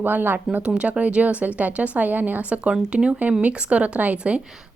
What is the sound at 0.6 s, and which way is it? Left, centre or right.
Speech, right.